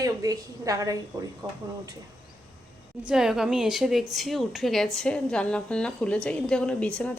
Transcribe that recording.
যাই হোক দেখি ডাকাডাকি করি কখন ওঠে। যাই হোক আমি এসে দেখছি উঠে গেছে, জানলা ফালনা খুলেছে, কিন্তু এখনও বিছানা।